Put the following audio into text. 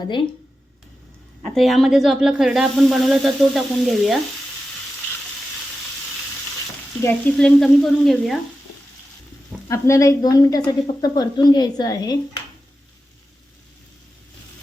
आता यामध्ये जो आपला खरडा आपण बनवला होता तो टाकून घेऊया. गॅसची फ्लेम कमी करून घेऊया. आपल्याला 1-2 मिनिटासाठी फक्त परतून घ्यायचं आहे.